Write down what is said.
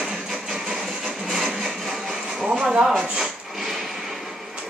Oh my gosh.